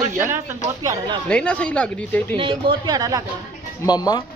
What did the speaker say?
माशाल्लाह हसन, बहुत प्यारा लग। नहीं ना सही लग रही तेरी? नहीं, बहुत प्यारा लग रहा। मम्मा।